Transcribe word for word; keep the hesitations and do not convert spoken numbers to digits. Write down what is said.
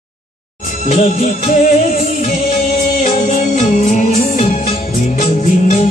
लगी कैसी ये अगन। रिम झिम।